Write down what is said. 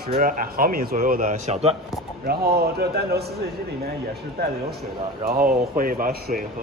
10毫米左右的小段。然后这单轴撕碎机里面也是带的有水的，然后会把水和。